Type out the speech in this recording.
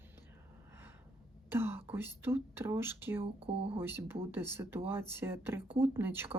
Так, ось тут трошки у когось буде ситуація трикутничка.